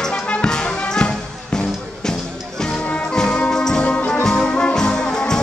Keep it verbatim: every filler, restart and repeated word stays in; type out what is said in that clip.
(no speech)